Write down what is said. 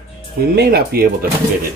We may not be able to fit it.